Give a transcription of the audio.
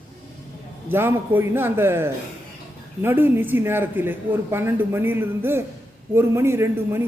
ஜாம கோழின்னா அந்த நடு நிசி நேரத்திலே ஒரு 12 மணியிலிருந்து 1 மணி 2 மணி.